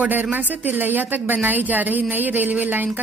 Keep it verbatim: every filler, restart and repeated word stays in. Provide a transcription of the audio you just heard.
कोडरमा से तिलैया तक बनाई जा रही नई रेलवे लाइन का।